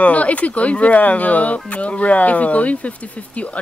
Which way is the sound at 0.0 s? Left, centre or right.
Left.